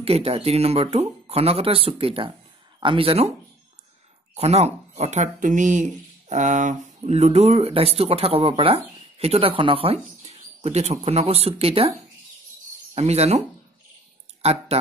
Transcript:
কেইটা? 3 নম্বৰটো ঘনক এটাৰ চুক কেইটা? আমি জানো ঘনক অৰ্থাৎ তুমি লুডুৰ ডাইচটোৰ কথা ক'ব পাৰা, সেইটো এটা ঘনক হয়। গতিকে ঘনকৰ চুক কেইটা আমি জানো 8টা।